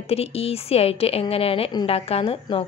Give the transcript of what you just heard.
ഇത്തിരി ഈസി ആയിട്ട് എങ്ങനെയാണ് ഉണ്ടാക്കാമെന്ന് നോക്കാം.